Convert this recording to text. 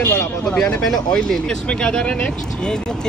वड़ा पाव। तो भैया ने पहले ऑयल ले लिया। इसमें क्या जा रहा है नेक्स्ट? ये भी।